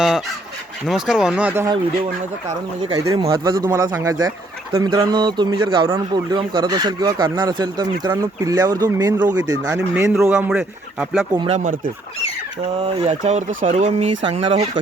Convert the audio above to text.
नमस्कार भावांनो, आता हा व्हिडिओ बनवायचं कारण म्हणजे काहीतरी महत्त्वाचं तुम्हाला सांगायचं आहे. तर मित्रांनो, तुम्ही जर गावरान पोल्ट्री फार्म करत असाल किंवा करणार असेल तर मित्रांनो, पिल्ल्यावर जो मेन रोग येते आणि मेन रोगामुळे आपल्या कोंबड्या मरते, तर याच्यावर तर सर्व मी सांगणार आहोत.